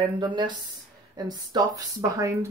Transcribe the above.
Randomness and stuffs behind